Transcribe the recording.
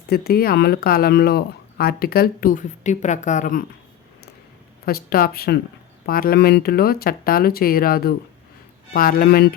స్థితి అమలు కాలంలో ఆర్టికల్ 250 ప్రకారం. ఫస్ట్ ఆప్షన్, పార్లమెంటులో చట్టాలు చేయరాదు. పార్లమెంట్.